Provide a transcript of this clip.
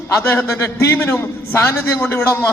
അദ്ദേഹത്തിന്റെ ടീമിനും സാന്നിധ്യം കൊണ്ട് ഇവിടെ.